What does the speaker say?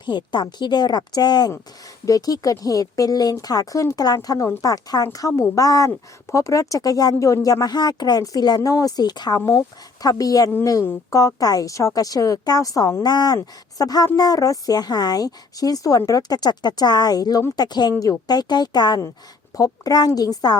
เหตุตามที่ได้รับแจ้ง โดยที่เกิดเหตุเป็นเลนขาขึ้นกลางถนนปากทางเข้าหมู่บ้าน พบรถจักรยานยนต์ยามาฮ่าแกรนด์ฟิลาโนสีขาวมุก ทะเบียน 1 กไก่ชกเช92 น่าน สภาพหน้ารถเสียหาย ชิ้นส่วนรถกระจัดกระจาย ล้มตะแคงอยู่ใกล้ๆกัน พบร่างหญิงสาว